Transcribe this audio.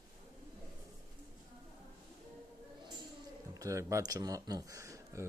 Тобто, як бачимо, ну,